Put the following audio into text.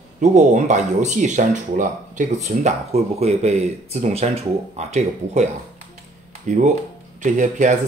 如果我们把游戏删除了，这个存档会不会被自动删除啊？这个不会啊。比如这些 PS。